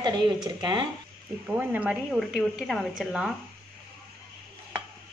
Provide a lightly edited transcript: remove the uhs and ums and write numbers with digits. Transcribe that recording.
தடவி வச்சுருக்கேன். இப்போது இந்த மாதிரி உருட்டி உருட்டி நம்ம வச்சிடலாம்.